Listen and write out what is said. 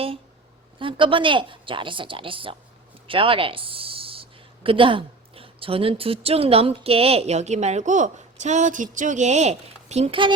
한꺼번에. 잘했어, 잘했어, 잘했어. 그 다음 저는 두 쪽 넘게 여기 말고 저 뒤쪽에 빈칸에.